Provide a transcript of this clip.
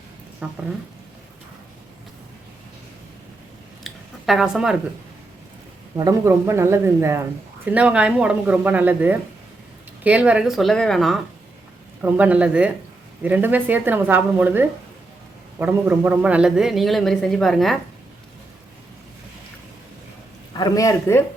சாப்பிட்றேன். அட்டகாசமாக இருக்குது. உடம்புக்கு ரொம்ப நல்லது. இந்த சின்ன வெங்காயமும் உடம்புக்கு ரொம்ப நல்லது. கேழ்வரகு சொல்லவே வேணாம், ரொம்ப நல்லது. இது ரெண்டுமே சேர்த்து நம்ம சாப்பிடும் பொழுது உடம்புக்கு ரொம்ப ரொம்ப நல்லது. நீங்களும் இது மாதிரி செஞ்சு பாருங்கள், அருமையாக இருக்குது.